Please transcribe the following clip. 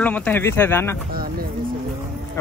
మొత్తం heavy size అన్న? అన్నీ హెవీ సైజ్.